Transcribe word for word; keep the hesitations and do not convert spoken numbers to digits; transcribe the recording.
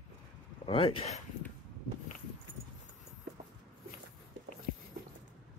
All right.